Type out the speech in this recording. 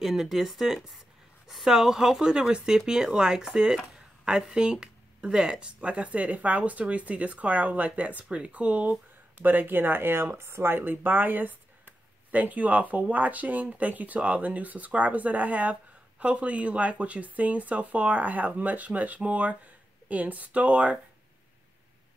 In the distance. So hopefully the recipient likes it. I think that, like I said, if I was to receive this card, I would like, that's pretty cool. But again, I am slightly biased. Thank you all for watching. Thank you to all the new subscribers that I have. Hopefully you like what you've seen so far. I have much, much more in store.